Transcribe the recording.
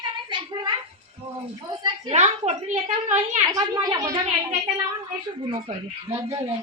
લાવ કોટરી લેતા આવું નહીં, આટલા જ મળ્યા. બધા વેણી જાય લાવો ને, એ શું ગુનો કર્યો?